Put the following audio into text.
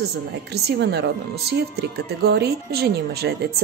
За най-красива народна носия в три категории – жени, мъже, деца.